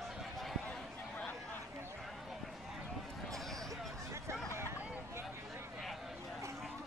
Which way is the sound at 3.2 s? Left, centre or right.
Centre.